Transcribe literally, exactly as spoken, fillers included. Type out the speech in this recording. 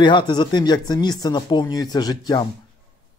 За тим, як це місце наповнюється життям.